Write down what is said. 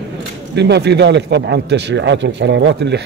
بما في ذلك طبعا التشريعات والقرارات اللي.